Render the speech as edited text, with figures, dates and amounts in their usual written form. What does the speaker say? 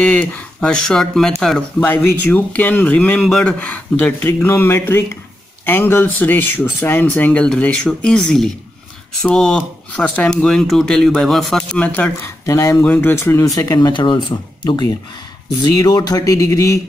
A short method by which you can remember the trigonometric angles ratio, sines angle ratio easily. So first I am going to tell you by one first method, then I am going to explain you second method also. Look here, 0 30 degree.